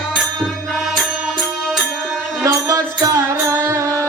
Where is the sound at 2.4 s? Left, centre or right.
Right.